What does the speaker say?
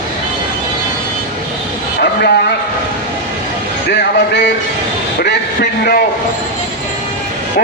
আমরা যে আমাদের হৃৎপিণ্ড।